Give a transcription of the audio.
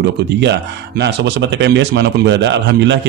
2023. Nah, sobat-sobat TPMDS manapun berada, alhamdulillah.